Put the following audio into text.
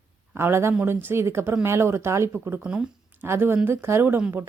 அவ்வளோதான் முடிஞ்சுச்சு. இதுக்கப்புறம் மேலே ஒரு தாளிப்பு கொடுக்கணும். அது வந்து கருவடம் போட்டு.